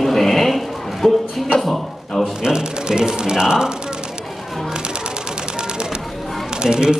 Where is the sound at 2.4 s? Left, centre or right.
Right.